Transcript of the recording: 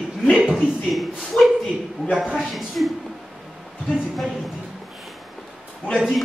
Méprisé, fouetté, on lui a craché dessus. Pourtant, il ne s'est pas irrité. On lui a dit,